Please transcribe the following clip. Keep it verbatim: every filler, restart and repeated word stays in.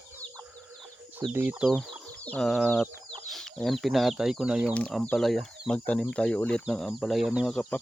So dito, at uh, ayan, pinatay ko na yung ampalaya. Magtanim tayo ulit ng ampalaya mga kapaps.